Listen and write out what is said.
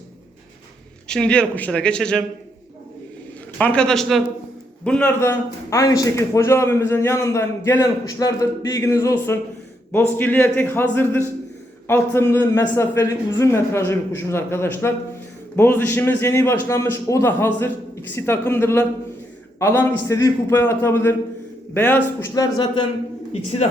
Şimdi diğer kuşlara geçeceğim. Arkadaşlar, bunlar da aynı şekilde hoca abimizin yanından gelen kuşlardır. Bilginiz olsun. Bozkirli erkek hazırdır. Altımlı, mesafeli, uzun metrajlı bir kuşumuz arkadaşlar. Boz dişimiz yeni başlamış. O da hazır. İkisi takımdırlar. Alan istediği kupaya atabilir. Beyaz kuşlar zaten ikisi de.